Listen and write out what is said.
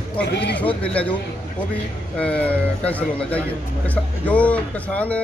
और बिजली शोध बिल है जो वो भी कैंसिल होना चाहिए। जो किसान।